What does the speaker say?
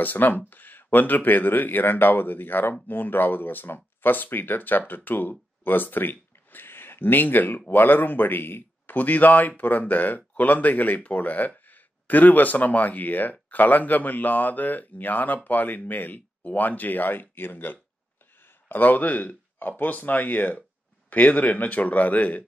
வசனம் 1 பேதுரு 2வது அதிகாரம் 3வது வசனம். 1 Peter chapter 2 verse 3. நீங்கள் வளரும்படி புதிதாய் பிறந்த குழந்தைகளைப் போல திருவசனமாகிய களங்கமில்லாத ஞானப்பாலின் மேல் வாஞ்சையாய் இருங்கள். அதாவது அப்போஸ்தலனாகிய பேதுரு என்ன சொல்றாரு?